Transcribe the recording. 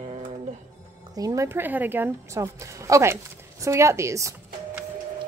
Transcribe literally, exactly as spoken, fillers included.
And clean my print head again. So, okay, so we got these.